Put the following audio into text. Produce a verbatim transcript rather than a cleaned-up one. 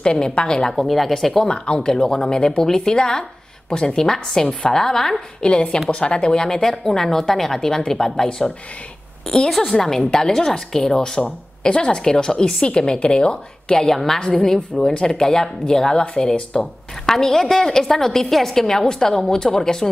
Usted me pague la comida que se coma, aunque luego no me dé publicidad, pues encima se enfadaban y le decían: "Pues ahora te voy a meter una nota negativa en TripAdvisor". Y eso es lamentable, eso es asqueroso. Eso es asqueroso. Y sí que me creo que haya más de un influencer que haya llegado a hacer esto. Amiguetes, esta noticia es que me ha gustado mucho porque es un